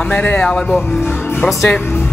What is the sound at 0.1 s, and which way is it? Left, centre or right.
Speech, left.